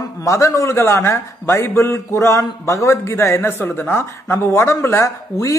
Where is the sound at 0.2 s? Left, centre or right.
Left.